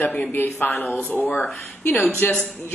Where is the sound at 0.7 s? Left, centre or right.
Centre.